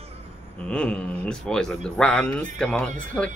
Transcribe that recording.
This voice like the runs. Come on, he's kind of like.